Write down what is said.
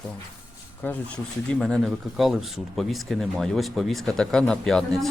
Так. Кажуть, що в суді мене не викликали в суд, повістки немає. Ось повістка така на п'ятницю.